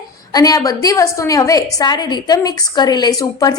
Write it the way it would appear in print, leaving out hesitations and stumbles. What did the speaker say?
અને આ બધી વસ્તુને હવે સારી રીતે મિક્સ કરી લઈશું. ઉપરથી.